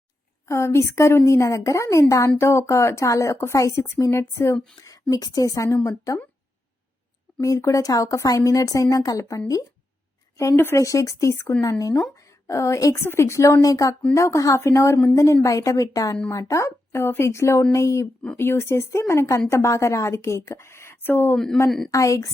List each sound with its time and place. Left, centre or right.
0.4 s a woman's voice: left
4.8 s a woman's voice: left
7.4 s a woman's voice: left
10.8 s a woman's voice: left
11.6 s a woman's voice: left
21.3 s speech: centre
21.8 s a woman's voice: left